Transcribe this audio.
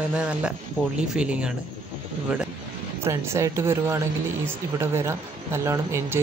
നല്ല പൊളി ഫീലിംഗ് ആണ്. ഇവിടെ ഫ്രണ്ട്സായിട്ട് വരുവാണെങ്കിൽ ഇവിടെ വരാം, നല്ലോണം എൻജോയ്.